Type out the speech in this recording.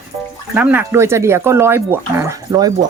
น้ำหนักโดยเฉลี่ยก็100บวกนะ100บวก